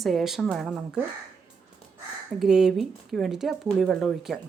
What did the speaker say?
ശേഷം വേണം നമുക്ക് ഗ്രേവിക്ക് വേണ്ടിയിട്ട് ആ പുളി വെള്ളം ഒഴിക്കാൻ.